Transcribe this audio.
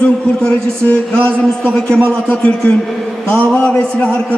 Kurtarıcısı Gazi Mustafa Kemal Atatürk'ün dava ve silah arkadaşı.